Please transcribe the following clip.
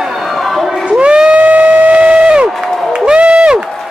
Woo! Woo!